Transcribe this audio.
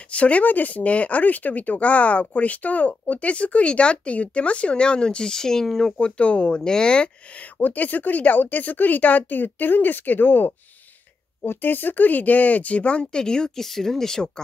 それはですね、ある人々が、これお手作りだって言ってますよね。あの地震のことをね。お手作りだ、お手作りだって言ってるんですけど、お手作りで地盤って隆起するんでしょうか？